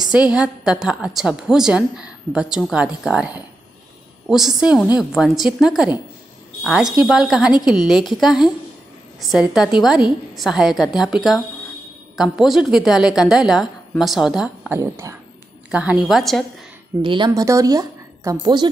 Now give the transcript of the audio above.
सेहत तथा अच्छा भोजन बच्चों का अधिकार है, उससे उन्हें वंचित न करें। आज की बाल कहानी की लेखिका हैं सरिता तिवारी, सहायक अध्यापिका, कंपोजिट विद्यालय कंदैला, मसौदा, अयोध्या। कहानी वाचक नीलम भदौरिया, कंपोजिट।